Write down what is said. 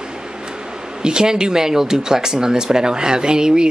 You can do manual duplexing on this, but I don't have any reason.